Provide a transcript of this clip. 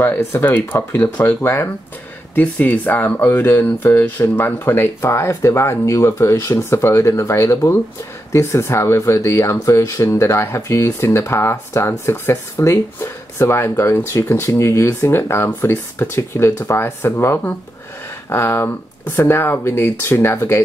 It's a very popular program. This is Odin version 1.85. There are newer versions of Odin available. This is, however, the version that I have used in the past successfully, so I am going to continue using it for this particular device and ROM. So now we need to navigate.